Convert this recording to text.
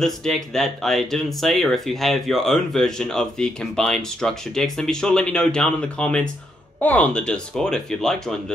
This deck that I didn't say, or if you have your own version of the combined structure decks, then be sure to let me know down in the comments or on the Discord if you'd like. Join the